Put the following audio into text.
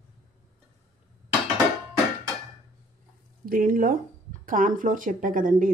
దీనిలో కార్న్ఫ్లోర్ చెప్పా కదండి.